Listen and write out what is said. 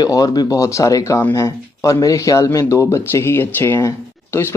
और भी बहुत सारे काम हैं और मेरे ख्याल में दो बच्चे ही अच्छे हैं। तो इस।